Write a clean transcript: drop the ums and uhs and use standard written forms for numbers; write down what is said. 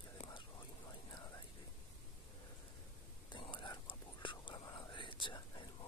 Y además hoy no hay nada de aire. Tengo el arco a pulso con la mano derecha, el